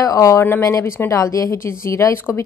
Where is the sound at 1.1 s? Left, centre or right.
Left.